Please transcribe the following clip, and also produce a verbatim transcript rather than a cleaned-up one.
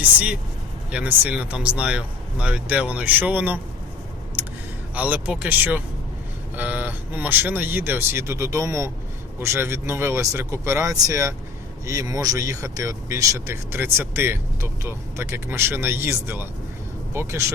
C. Я не сильно там знаю навіть, де воно і що воно. Але поки що е, ну, машина їде, ось їду додому, вже відновилась рекуперація і можу їхати от більше тих тридцяти, тобто так як машина їздила. Поки що.